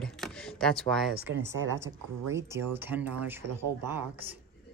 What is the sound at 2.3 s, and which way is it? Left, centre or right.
Speech, centre.